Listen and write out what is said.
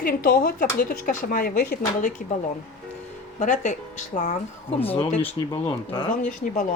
Крім того, ця плиточка ще має вихід на великий балон. Берете шланг, хомутик Зовнішній балон, на так? зовнішній балон.